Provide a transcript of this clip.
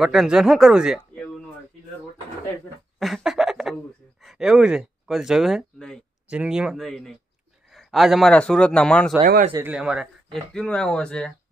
Button જોઈને શું કરવું છે? એવું ન હોય, સિલ્વર બટન. એવું છે? કોઈ જોયું છે? નહીં. જિંદગીમાં? નહીં નહીં. આજ અમારા સુરતના માણસો આવ્યા છે, એટલે અમારે એક તીનું આવ્યો છે.